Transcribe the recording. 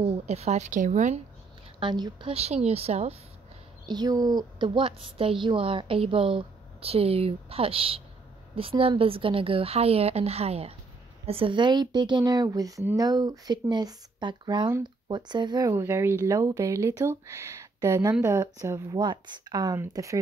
Or a 5K run, and you're pushing yourself, the watts that you are able to push, this number is going to go higher and higher. As a very beginner with no fitness background whatsoever, or very low, very little, the numbers of watts, the first